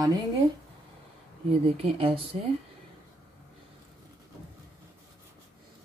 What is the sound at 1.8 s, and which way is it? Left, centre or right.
Speech, right.